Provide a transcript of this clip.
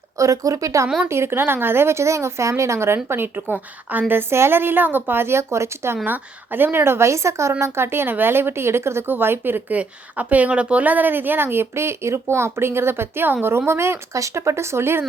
ஒரு குறிப்பிட்ட அமௌண்ட் இருக்குன்னா நாங்கள் அதை வச்சு தான் எங்கள் ஃபேமிலியை நாங்கள் ரன் பண்ணிகிட்ருக்கோம். அந்த சேலரியில் அவங்க பாதியாக குறைச்சிட்டாங்கன்னா, அதே மாதிரி என்னோடய வயசை காரணம் காட்டி என்னை வேலையை விட்டு எடுக்கிறதுக்கு வாய்ப்பு இருக்குது. அப்போ எங்களோட பொருளாதார ரீதியாக நாங்கள் எப்படி இருப்போம் அப்படிங்கிறத பற்றி அவங்க ரொம்பவுமே கஷ்டப்பட்டு சொல்லியிருந்தாங்க.